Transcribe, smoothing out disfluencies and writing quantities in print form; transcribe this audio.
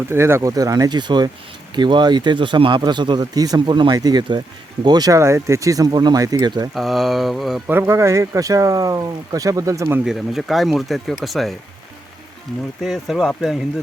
ते दाखवतोय, राहण्याची सोय किंवा इथे जसं महाप्रसाद होता ती संपूर्ण माहिती घेतो आहे. गोशाळा आहे त्याची संपूर्ण माहिती घेतो आहे. परब काका, हे कशाबद्दलचं मंदिर आहे, म्हणजे काय मूर्ती आहेत किंवा कसं आहे? मूर्ती सर्व आपल्या हिंदू.